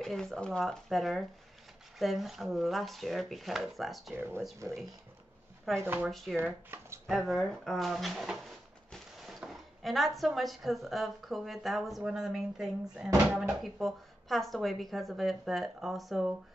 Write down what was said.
Is a lot better than last year, because last year was really probably the worst year ever. And not so much because of COVID, that was one of the main things, and how many people passed away because of it, but also